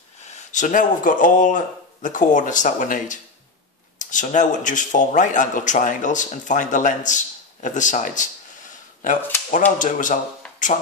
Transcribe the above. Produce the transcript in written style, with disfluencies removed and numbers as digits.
So now we've got all the coordinates that we need. So now we can just form right angle triangles and find the lengths of the sides. Now what I'll do is I'll